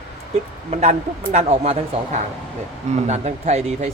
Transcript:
ปึ๊บมันดันปุ๊บมันดันออกมาทั้งสองทางเนี่ยมันดันทั้งไทยดีไทย